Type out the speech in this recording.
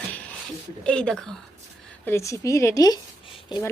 এই দেখো recipe ready. এবার।